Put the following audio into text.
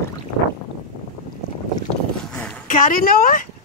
Got it, Noah?